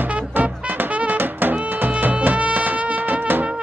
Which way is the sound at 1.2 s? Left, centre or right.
Right.